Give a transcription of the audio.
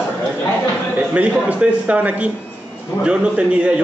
Me dijo que ustedes estaban aquí. Yo no tenía idea. Yo